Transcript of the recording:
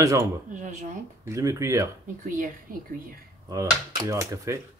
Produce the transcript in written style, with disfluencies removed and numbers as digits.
Gingembre. Gingembre. Une demi-cuillère. Une cuillère, une cuillère. Voilà, cuillère à café.